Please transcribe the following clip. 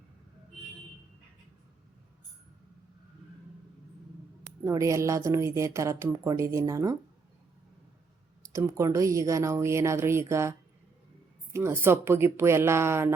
ನೋಡಿ, ಎಲ್ಲದನ್ನು ಇದೇ ಥರ ತುಂಬ್ಕೊಂಡಿದ್ದೀನಿ ನಾನು. ತುಂಬಿಕೊಂಡು ಈಗ ನಾವು ಏನಾದರೂ ಈಗ ಸೊಪ್ಪು ಗಿಪ್ಪು ಎಲ್ಲ.